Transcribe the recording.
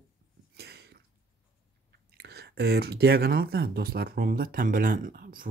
Diaqonalda dostlar, Romda tənbələn.